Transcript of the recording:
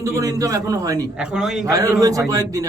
কিন্তু কোনো ইনকাম এখনো হয়নি, এখনো ইনকাম ভাইরাল হয়েছে কয়েকদিন।